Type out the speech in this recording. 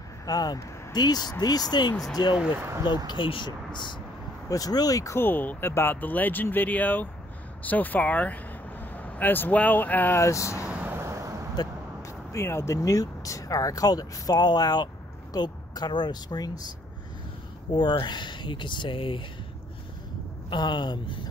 These things deal with locations. What's really cool about the legend video so far, as well as the, you know, the newt, or I called it Fallout Go Colorado Springs, or you could say,